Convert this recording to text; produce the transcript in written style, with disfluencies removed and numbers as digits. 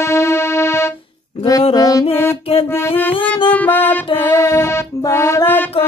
गरमी के दिन बाटे बड़ा।